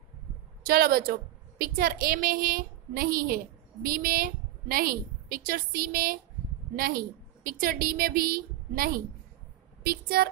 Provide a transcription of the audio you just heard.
चलो बच्चों, पिक्चर ए में है? नहीं है। बी में नहीं। पिक्चर सी में नहीं। पिक्चर डी में भी नहीं। पिक्चर।